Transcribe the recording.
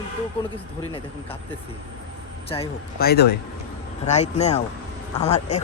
কিন্তু কোনো কিছু ধরি নাই, দেখুন কাঁপতেছি। যাই হোক, by the way, right now আমার।